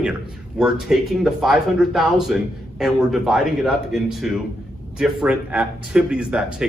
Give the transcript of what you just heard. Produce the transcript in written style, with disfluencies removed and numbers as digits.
Here. We're taking the 500,000 and we're dividing it up into different activities that take.